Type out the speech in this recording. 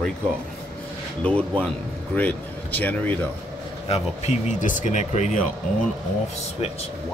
Breaker, load one, grid, generator. I have a PV disconnect right here, on off switch.